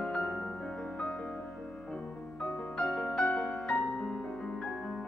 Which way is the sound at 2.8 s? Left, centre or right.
Centre.